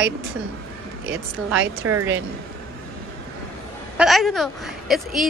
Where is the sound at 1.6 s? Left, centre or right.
Right.